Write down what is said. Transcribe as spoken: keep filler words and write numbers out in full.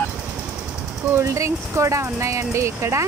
Cool drinks కూడా ఉన్నాయండి ఇక్కడ.